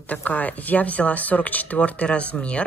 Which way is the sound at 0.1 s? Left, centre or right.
Left.